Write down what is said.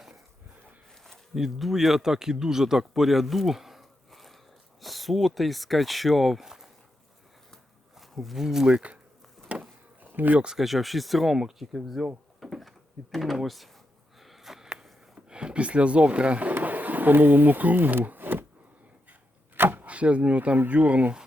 Іду я так, іду вже так по ряду. Сотий скачав. Вулик. Ну як скачав, 6 рамок тільки взяв. І тим ось післязавтра по новому кругу. Ще з нього там дьорну.